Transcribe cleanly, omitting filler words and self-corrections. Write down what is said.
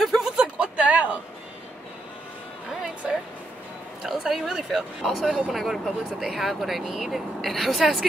Everyone's like, what the hell? All right, sir. Tell us how you really feel. Also, I hope when I go to Publix that they have what I need. And I was asking